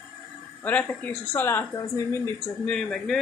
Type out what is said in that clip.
A retek és a saláta az még mindig csak nő meg nő.